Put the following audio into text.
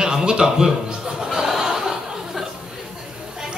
아무것도 안 보여.